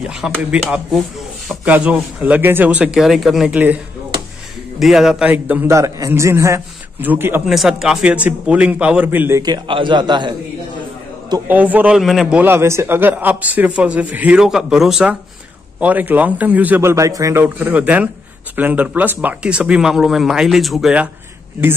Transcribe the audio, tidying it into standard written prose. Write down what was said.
यहाँ पे भी आपको आपका जो लगेज है उसे कैरी करने के लिए दिया जाता है। एक दमदार इंजन है जो कि अपने साथ काफी अच्छी पुलिंग पावर भी लेके आ जाता है। तो ओवरऑल मैंने बोला वैसे अगर आप सिर्फ और सिर्फ हीरो का भरोसा और एक long term usable bike find out कर रहे हो then Splendor plus. बाकी सभी मामलों में माइलेज हो गया,